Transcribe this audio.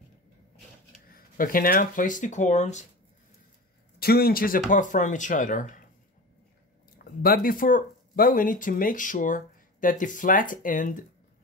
Okay, now place the corms 2 inches apart from each other. But we need to make sure that the flat end